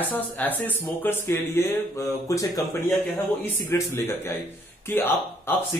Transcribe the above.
ऐसे स्मोकर्स के लिए कुछ एक कंपनियां क्या है वो ई सिगरेट्स लेकर के आई कि आप।